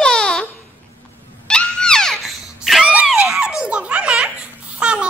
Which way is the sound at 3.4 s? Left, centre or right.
Centre.